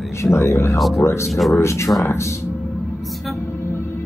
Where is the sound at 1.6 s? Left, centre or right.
Left.